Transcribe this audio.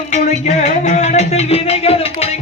முளைக்க, வானத்தில் விதைகளும்.